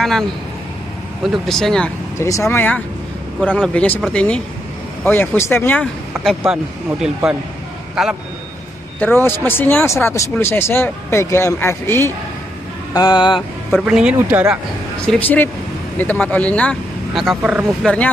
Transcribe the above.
Kanan untuk desainnya. Jadi sama ya, kurang lebihnya seperti ini. Oh ya, footstepnya pakai ban, model ban kalep. Terus mesinnya 110 cc PGM-FI, berpendingin udara, sirip-sirip di tempat olinya. Nah, cover mufflernya.